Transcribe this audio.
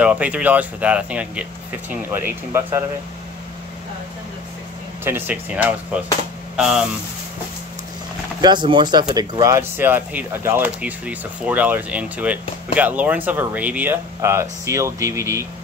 So I paid $3 for that. I think I can get 15, what, 18 bucks out of it? 10 to 16. 10 to 16. I was close. Got some more stuff at the garage sale. I paid $1 a piece for these, so $4 into it. We got Lawrence of Arabia, sealed DVD.